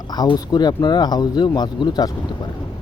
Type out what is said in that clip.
House করে আপনারা হাউসেও মাছগুলো চাষ করতে পারেন।